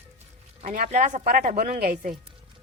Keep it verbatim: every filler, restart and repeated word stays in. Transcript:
आणि आपल्याला असा पराठा बनवून घ्यायचा आहे.